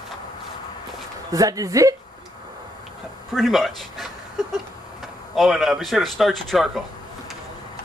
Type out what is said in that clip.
That is it? Pretty much. Oh, and be sure to start your charcoal.